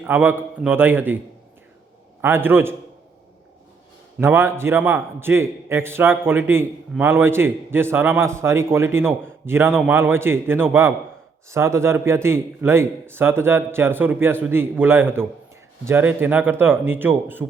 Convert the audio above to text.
આવક નોંધાઈ હતી. આજરોજ નવા જીરામાં જે એક્સ્ટ્રા ક્વોલિટી માલ હોય છે, જે સારામાં સારી ક્વોલિટીનો જીરાનો માલ હોય છે, તેનો ભાવ 7000 રૂપિયાથી લઈ 7400 રૂપિયા સુધી બોલાયો હતો, જ્યારે તેના કરતાં નીચો.